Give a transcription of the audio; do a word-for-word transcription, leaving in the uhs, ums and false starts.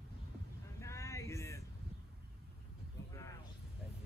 Oh, nice. Get in. Well done. Wow. Thank you.